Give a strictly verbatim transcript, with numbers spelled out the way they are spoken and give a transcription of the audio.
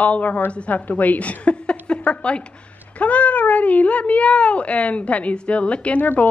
All of our horses have to wait. They're like, come on already, let me out. And Penny's still licking her bowl.